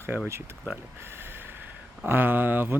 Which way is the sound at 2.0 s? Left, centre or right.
Right.